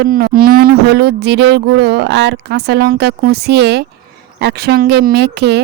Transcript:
নুন, হলুদ, জিরের গুঁড়ো আর কাঁচা লঙ্কা কুচিয়ে একসঙ্গে মেখে।